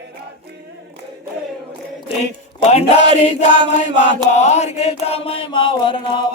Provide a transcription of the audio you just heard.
पंढरीचा महिमा, द्वारकेचा महिमा वर्णावा.